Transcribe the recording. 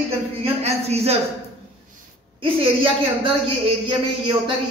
Confusion and seizures. इस area के अंदर, ये एरिया में ये होता है कि।